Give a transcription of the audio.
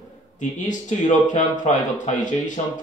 The East European Privatization.